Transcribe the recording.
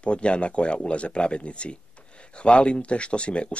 Gospodnja na koja ulaze pravednici. Hvalim te što si me u